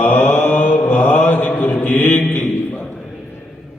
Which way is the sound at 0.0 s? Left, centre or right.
Left.